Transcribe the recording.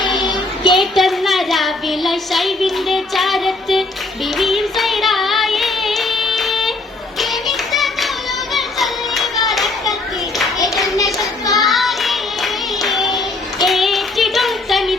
കേട്ടെന്ന രാവിലെ ശൈവിന്റെ ചാരത്ത് ബിവിയും സൈറായേ. കേമിത്ത കൗലുകൾ ചൊല്ലി ബറക്കത്ത് ഏകന്ന ശത്വാരേ. ഏറ്റിടും തനി.